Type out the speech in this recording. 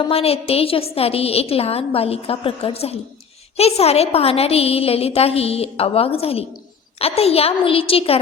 प्रमाणे तेज असणारी एक लहान बालिका प्रकट झाली. हे सारे पाहणारी ललिताही अवाक झाली. आता या मुलीचे.